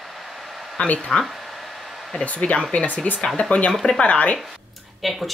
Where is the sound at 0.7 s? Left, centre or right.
Left.